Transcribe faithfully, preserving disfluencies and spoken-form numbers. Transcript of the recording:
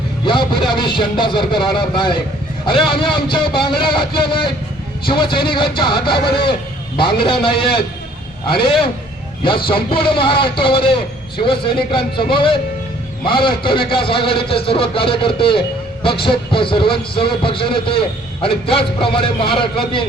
यापुढे आम्ही शंडासारखं राहणार नाही. अरे, आम्ही आमच्या बांगड्या घातल्या नाहीत. शिवसैनिकांच्या हातामध्ये बांगड्या नाही आहेत. आणि या संपूर्ण महाराष्ट्रामध्ये शिवसैनिकांसमवेत महाराष्ट्र विकास आघाडीचे सर्व कार्यकर्ते, पक्ष सर्व सर्व पक्षनेते आणि त्याचप्रमाणे महाराष्ट्रातील.